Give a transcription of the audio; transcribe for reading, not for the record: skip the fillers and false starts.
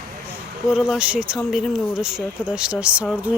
Bu aralar şeytan benimle uğraşıyor arkadaşlar. Sardunya.